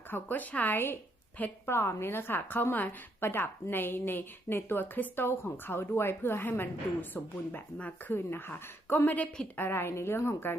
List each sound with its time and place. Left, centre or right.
0.1 s a woman's voice: left
1.6 s a woman's voice: left
8.1 s a woman's voice: left